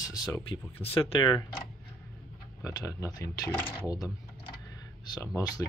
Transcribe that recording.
So people can sit there, but nothing to hold them. So mostly